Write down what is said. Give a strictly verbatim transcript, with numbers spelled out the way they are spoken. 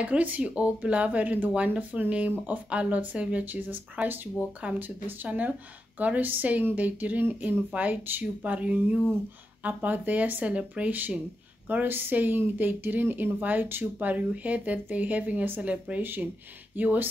I greet you all, beloved, in the wonderful name of our Lord Savior Jesus Christ. Welcome to this channel. God is saying they didn't invite you, but you knew about their celebration. God is saying they didn't invite you, but you heard that they're having a celebration. You were